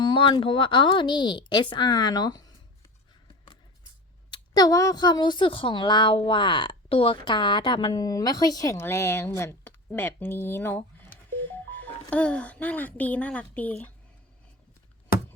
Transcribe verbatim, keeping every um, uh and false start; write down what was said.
Common เพราะว่าอ๋อนี่ S R เนาะ แต่ว่าความรู้สึกของเราอะตัวการ์ดอะมันไม่ค่อยแข็งแรงเหมือนแบบนี้เนาะ เออ น่ารักดี น่ารักดี